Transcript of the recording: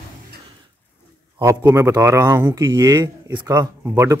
आपको मैं बता रहा हूँ कि ये इसका बड।